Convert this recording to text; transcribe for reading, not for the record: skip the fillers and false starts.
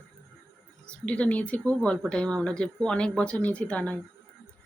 স্কুটিটা নিয়েছি খুব অল্প টাইম, আমরা যে অনেক বছর নিয়েছি তা নয়।